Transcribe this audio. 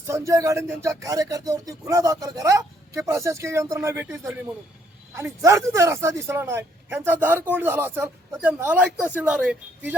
संजय गाडे त्यांच्या कार्यकर्त्यावरती गुन्हा दाखल करा की प्रशासकीय यंत्रणा वेठीस धरली म्हणून. आणि जर तिथे रस्ता दिसला नाही, त्यांचा दार कोण झाला असेल तर ते नालायक तहसीलदार आहे तिच्या.